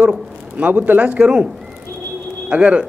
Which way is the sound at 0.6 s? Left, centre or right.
Right.